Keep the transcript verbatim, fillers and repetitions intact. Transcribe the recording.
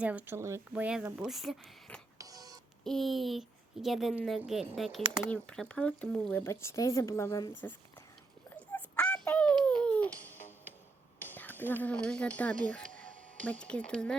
Взяв чоловік, бо я забувся. І я на декілька днів пропала, тому вибачте, я забула вам це сказати. Можна спати! Так, завтра можна табір. Батьки то знають.